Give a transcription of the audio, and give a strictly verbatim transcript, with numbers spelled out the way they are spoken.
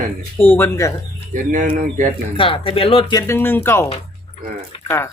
ปูเพิ่นก็ เจ็ดหนึ่งหนึ่งเจ็ดนั่น ค่ะ ทะเบียนรถเจ็ดหนึ่งหนึ่งเก้า เออ ค่ะ